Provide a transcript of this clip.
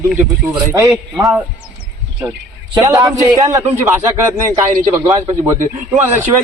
तुमच्या पैसे उभं राहील. ऐ, त्यांना तुमची भाषा कळत नाही, काय नाही, ते फक्त माझ्यापाशी बोलते. तुम्हाला जर शिवाय.